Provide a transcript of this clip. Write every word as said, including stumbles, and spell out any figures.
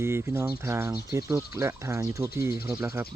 พี่น้องทาง Facebook และทาง YouTube ที่เคารพแล้วครับ